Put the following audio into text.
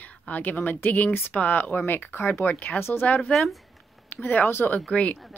Give them a digging spot or make cardboard castles out of them. They're also a great